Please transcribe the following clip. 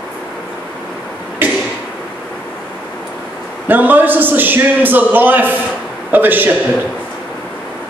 Now Moses assumes the life of a shepherd.